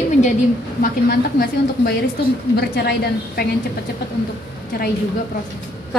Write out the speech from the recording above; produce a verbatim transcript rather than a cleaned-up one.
Menjadi makin mantap nggak sih untuk Mbak Iris tuh bercerai dan pengen cepet-cepet untuk cerai juga proses?